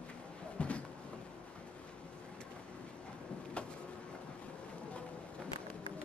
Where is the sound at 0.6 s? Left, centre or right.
Left.